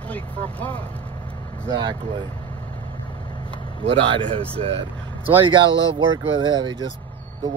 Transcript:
Leak for a pump. Exactly. What Idaho said. That's why you gotta love working with Heavy. Just the